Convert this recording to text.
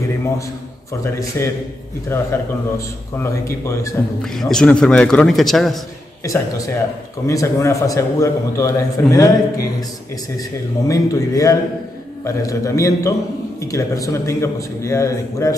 Queremos fortalecer y trabajar con los equipos de salud, ¿no? ¿Es una enfermedad crónica, Chagas? Exacto, o sea, comienza con una fase aguda como todas las enfermedades, que ese es el momento ideal para el tratamiento y que la persona tenga posibilidad de curarse.